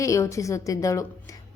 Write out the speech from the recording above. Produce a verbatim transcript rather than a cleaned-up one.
ಯೋಚಿಸುತ್ತಿದ್ದಳು.